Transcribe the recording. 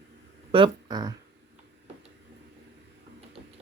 ปึ๊บ